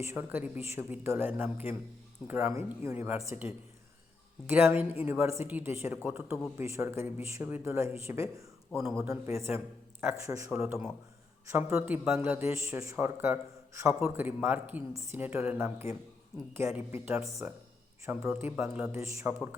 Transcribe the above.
বেসরকারি বিশ্ববিদ্যালয়ের নাম কি? গ্রামীণ ইউনিভার্সিটি। গ্রামীণ ইউনিভার্সিটি দেশের কততম বেসরকারি বিশ্ববিদ্যালয় হিসেবে অনুমোদন পেয়েছে? 116তম। সম্প্রতি বাংলাদেশ সরকার সফরকারী মার্কিন সিনেটরের নাম কি? Gary Peters. সম্প্রতি বাংলাদেশ সফর।